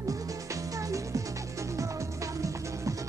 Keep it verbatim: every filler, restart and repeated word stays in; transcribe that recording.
Music, the music's taking over me.